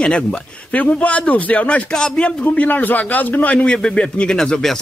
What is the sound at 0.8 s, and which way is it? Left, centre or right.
Speech, left.